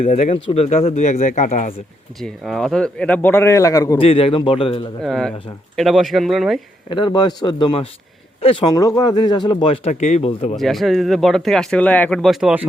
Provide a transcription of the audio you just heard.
যায়। দেখেন চুটের কাছে দুই এক জায়গায় কাটা আছে। জি, অর্থাৎ এটা বর্ডারের এলাকার গরু। জি জি, একদম বর্ডার এলাকা থেকে আসা। এটা বয়স কেমন বলেন ভাই? এটার বয়স 14 মাস। এই সংগ্রহ করা জিনিস আসলে বয়সটা কেই বলতে পারে। জি, আসলে বর্ডার থেকে আসতে গেলে এক বয়স তো বলা।